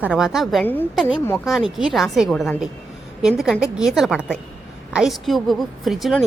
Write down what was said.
తర్వాత వెంటనే ముఖానికి రాసేయకూడదండి, ఎందుకంటే గీతలు పడతాయి. ఐస్ క్యూబ్ ఫ్రిడ్జ్లో.